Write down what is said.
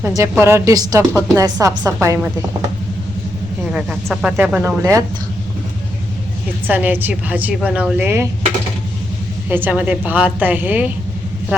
म्हणजे परत डिस्टर्ब होत नाही साफसफाईमध्ये. हे बघा, चपात्या बनवल्यात, ही चण्याची भाजी बनवले, ह्याच्यामध्ये भात आहे.